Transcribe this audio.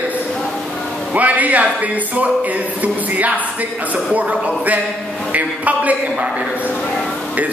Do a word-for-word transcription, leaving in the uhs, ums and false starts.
When he has been so enthusiastic a supporter of them in public in Barbados.